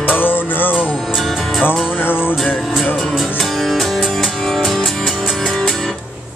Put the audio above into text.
Oh no, oh no, there goes.